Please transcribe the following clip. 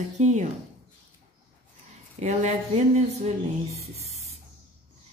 Aqui, ó, ela é venezuelensis.